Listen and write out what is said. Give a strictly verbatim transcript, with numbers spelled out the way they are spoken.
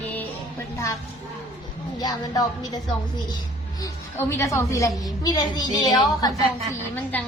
เพิ่นทัก อย่างมันดอกมีแต่สองสี โอ้มีแต่สองสีเลย มีแต่สีเดียวคันสองสีมันจัง.